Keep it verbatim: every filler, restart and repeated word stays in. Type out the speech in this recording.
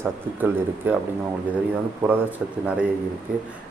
சத்துக்கள் இருக்குது அப்படிங்கிறது உங்களுக்கு தெரியும். இது வந்து புரதச்சத்து நிறைய இருக்குது.